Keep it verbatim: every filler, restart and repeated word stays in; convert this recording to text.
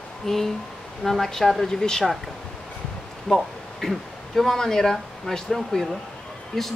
em, na Nakshatra de Vishaka. Bom, de uma maneira mais tranquila, isso.